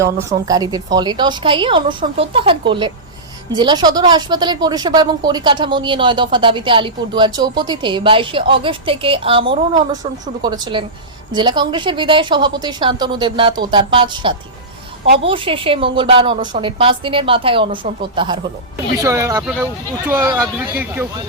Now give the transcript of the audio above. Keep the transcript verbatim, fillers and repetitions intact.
অনশনকারীদের ফলে রস খাইয়ে অনশন প্রত্যাহার করলেন। জেলা সদর হাসপাতালের পরিষেবা এবং পরিকাঠামো নিয়ে নয় দফা দাবিতে আলিপুরদুয়ার চৌপতিতে বাইশে অগস্ট থেকে আমরণ অনশন শুরু করেছিলেন জেলা কংগ্রেসের বিদায়ী সভাপতি শান্তনু দেবনাথ ও তার পাঁচ সাথী। অবশেষে মঙ্গলবার অনশনের পাঁচ দিনের মাথায় অনশন প্রত্যাহার হলো। বিষয়ে আপনাকে উচ্চ আধিকারিক কেউ?